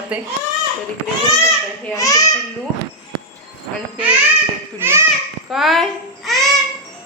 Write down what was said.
तर इकडे बघू शकता, हे आमचं पिल्लू आणि हे इकडे पिल्लू. काय?